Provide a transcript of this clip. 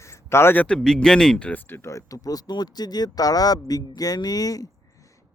তারা যাতে বিজ্ঞানে ইন্টারেস্টেড হয়। তো প্রশ্ন হচ্ছে যে তারা বিজ্ঞানে